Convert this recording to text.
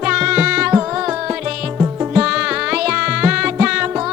গাওরে নয়া।